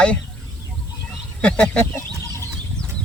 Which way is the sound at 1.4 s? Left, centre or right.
Centre.